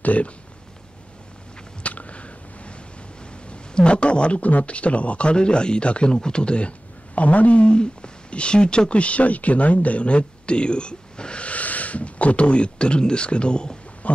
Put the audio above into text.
て、仲悪くなってきたら別れりゃいいだけのことで、あまり執着しちゃいけないんだよねっていうことを言ってるんですけど。